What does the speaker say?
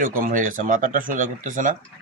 এরকম হয়ে গেছে, মাথাটা সোজা করতেছে না।